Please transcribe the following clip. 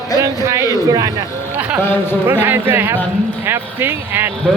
เมืองไทย Insurance นะ เมืองไทย Insurance have pink and